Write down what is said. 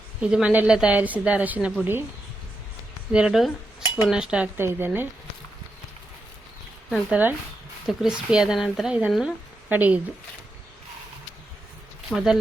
ಇದು ಮನೆಯಲ್ಲೇ ತಯಾರಿಸಿದ ಅರಶಿನ ಪುಡಿ 2 ಸ್ಪೂನಷ್ಟು ಹಾಕ್ತಾ ಇದ್ದೇನೆ. ನಂತರ ಇದು ಕ್ರಿಸ್ಪಿಯಾದ ನಂತರ ಇದನ್ನು ಕಡಿಯುವುದು. ಮೊದಲು.